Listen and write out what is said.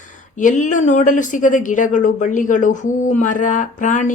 ಎಲ್ಲೂ ನೋಡಲು ಸಿಗದ ಗಿಡಗಳು, ಬಳ್ಳಿಗಳು, ಹೂವು, ಮರ, ಪ್ರಾಣಿ.